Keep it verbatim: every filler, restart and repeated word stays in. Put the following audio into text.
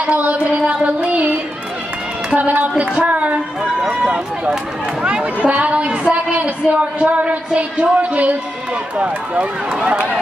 Opening up a lead, coming off the turn. Battling second is Newark Charter and Saint George's.